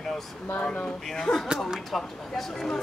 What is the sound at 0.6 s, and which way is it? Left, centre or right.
Speech, left.